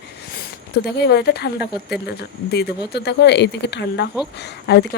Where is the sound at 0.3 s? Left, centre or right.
Left.